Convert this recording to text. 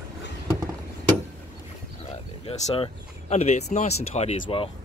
Alright, there we go. So under there, it's nice and tidy as well.